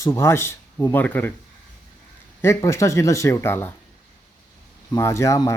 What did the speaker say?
सुभाष उमरकर. एक प्रश्नचिन्ह शेवटाला. माझ्या.